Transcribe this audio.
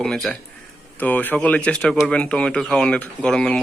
কমে যায়। তো সকলেই চেষ্টা করবেন টমেটো খাওয়ানোর গরমের।